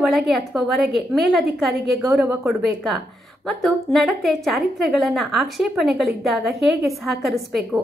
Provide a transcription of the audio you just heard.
ಒಳಗೆ ಅಥವಾ ಹೊರಗೆ ಮೇಲಧಿಕಾರಿಗೆ ಗೌರವ ಕೊಡಬೇಕಾ ಮತ್ತು ನಡತೆ ಚಾರಿತ್ರ್ಯಗಳನ್ನು ಆಕ್ಷೇಪಣೆಗಳಿದ್ದಾಗ ಹೇಗೆ ಸಹಕರಿಸಬೇಕು.